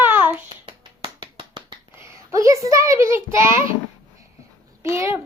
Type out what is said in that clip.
Bugün sizlerle birlikte bir